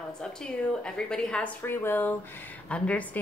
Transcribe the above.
It's up to you. Everybody has free will. Understand.